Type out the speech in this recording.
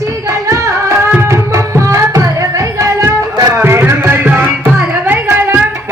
பட்சிகளாம் அம்மா பறவைகளாம் பறவைகளாம்.